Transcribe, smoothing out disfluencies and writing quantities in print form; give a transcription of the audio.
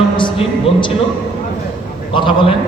মুসলিম বোন ছিল? কথা বলেন।